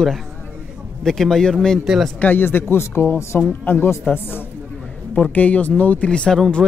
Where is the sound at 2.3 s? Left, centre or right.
Left.